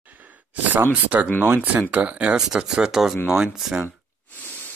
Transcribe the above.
Samstag, 19.01.2019.